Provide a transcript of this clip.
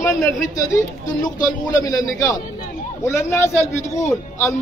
عملنا الحتة دي، دي النقطة الأولى من النقاط. وللناس اللي بتقول.